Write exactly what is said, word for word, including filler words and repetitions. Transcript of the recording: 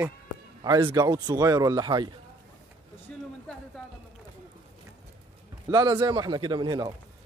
عايز قعود صغير ولا حاجة. شيله من تحت وتعال. لا لا، زي ما إحنا كده من هنا اهو.